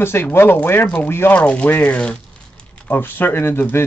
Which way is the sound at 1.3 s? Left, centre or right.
Centre.